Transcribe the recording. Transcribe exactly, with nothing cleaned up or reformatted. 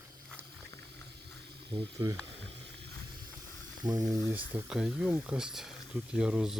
От у мене є така ёмкость. Тут я роз.